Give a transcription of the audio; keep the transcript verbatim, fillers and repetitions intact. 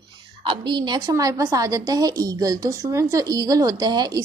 अभी नेक्स्ट हमारे पास आ जाता है ईगल। तो स्टूडेंट्स, जो ईगल होता है।